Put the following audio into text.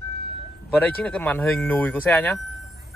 Và đây chính là cái màn hình lùi của xe nhá.